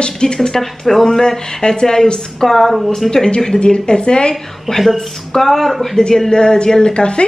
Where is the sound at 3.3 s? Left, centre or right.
Left.